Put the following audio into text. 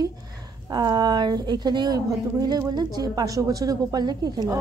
আর এখানে ওই ভদ্রমহিলাই বললেন যে 500 বছরের গোপাল নাকি এখানে।